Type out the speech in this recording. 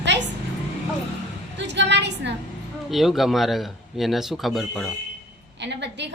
કહીશ, તું જ ગમાડીશ ને. એવું ગમારે, એને શું ખબર પડે? એને બધી.